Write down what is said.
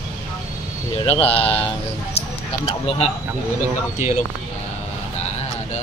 Thì rất là cảm động luôn ha, ở bên Campuchia luôn, đã đến.